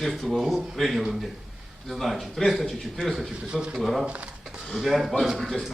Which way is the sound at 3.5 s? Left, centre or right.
Centre.